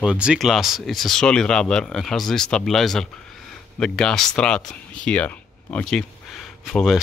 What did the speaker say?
For the G-Class, it's a solid rubber and has this stabilizer, the gas strut here, okay? For the